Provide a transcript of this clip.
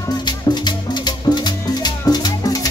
(no speech)